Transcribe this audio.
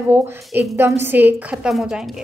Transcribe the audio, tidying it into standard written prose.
वो एकदम से ख़त्म हो जाएंगे।